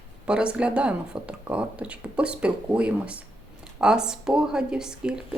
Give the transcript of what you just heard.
Порозглядаємо фотокарточки, поспілкуємось. А спогадів скільки.